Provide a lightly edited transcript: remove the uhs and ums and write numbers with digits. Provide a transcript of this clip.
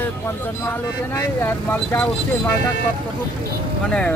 55 মাল ওঠে নাই, আর মাল যা উঠছে মালটা কতটুকু মানে।